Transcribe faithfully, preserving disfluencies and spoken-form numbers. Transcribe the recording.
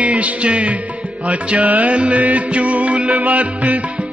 निश्चय अचल चूलवत।